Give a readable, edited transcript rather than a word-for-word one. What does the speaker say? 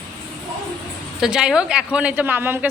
তো যাই হোক, এখন এই তো মামামকে।